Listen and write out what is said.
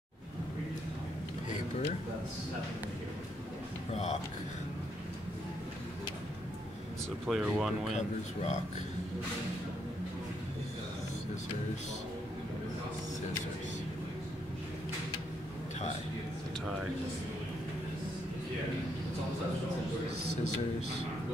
Paper. Rock. So player one wins. Covers rock. Scissors. Scissors. Tie. Tie. Scissors.